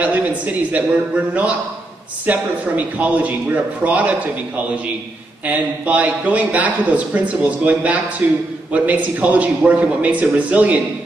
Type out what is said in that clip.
Live in cities, that we're not separate from ecology. We're a product of ecology. And by going back to those principles, going back to what makes ecology work and what makes it resilient,